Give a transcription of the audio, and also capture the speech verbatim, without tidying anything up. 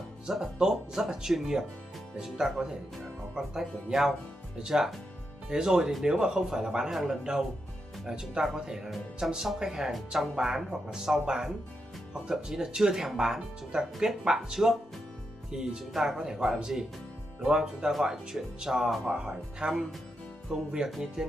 rất là tốt, rất là chuyên nghiệp để chúng ta có thể có contact với nhau, được chưa ạ? Thế rồi thì nếu mà không phải là bán hàng lần đầu, chúng ta có thể là chăm sóc khách hàng trong bán hoặc là sau bán, hoặc thậm chí là chưa thèm bán, chúng ta kết bạn trước thì chúng ta có thể gọi làm gì, đúng không? Chúng ta gọi chuyện trò, gọi hỏi thăm công việc như thế.